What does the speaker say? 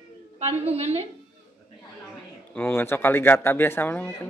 Pan mungan deh. Mungun sok Kaligata biasa mah.